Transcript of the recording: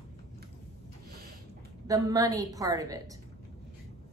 The money part of it.